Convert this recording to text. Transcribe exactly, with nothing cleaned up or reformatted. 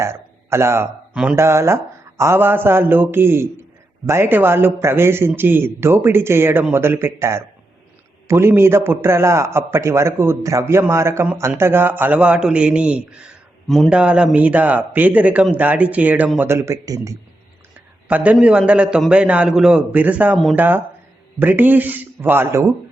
అలా ముండాల ఆవాసాల్లోకి బయటి వాళ్ళు ప్రవేశించి దోపిడీ చేయడం మొదలుపెట్టారు. పులి మీద పుట్రలా అప్పటి వరకు ద్రవ్య మారకం అంతగా అలవాటు లేని ముండాల మీద పేదరికం దాడి చేయడం మొదలుపెట్టింది. పద్దెనిమిది వందల తొంభై నాలుగులో బిర్సా ముండా బ్రిటిష్ వాళ్ళు.